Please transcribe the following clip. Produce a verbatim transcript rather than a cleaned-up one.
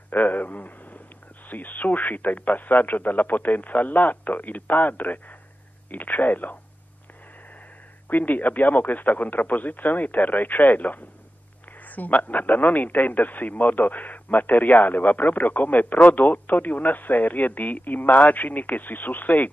Ehm, si suscita il passaggio dalla potenza all'atto, il Padre, il cielo. Quindi abbiamo questa contrapposizione di terra e cielo, Sì. Ma da non intendersi in modo materiale, ma proprio come prodotto di una serie di immagini che si susseguono.